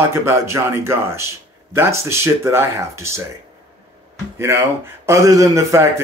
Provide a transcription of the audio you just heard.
About Johnny Gosch. That's the shit that I have to say. You know, other than the fact